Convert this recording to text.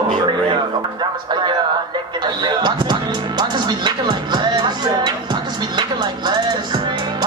Be a rave. Pockets be looking like glass. Pockets be looking like glass.